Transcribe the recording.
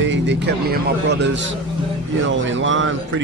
They kept me and my brothers, you know, in line pretty.